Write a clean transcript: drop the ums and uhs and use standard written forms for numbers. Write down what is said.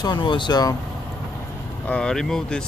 One was remove this.